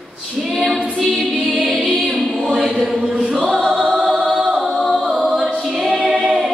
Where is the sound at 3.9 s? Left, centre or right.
Right.